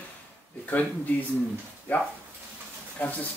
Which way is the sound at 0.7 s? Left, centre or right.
Left.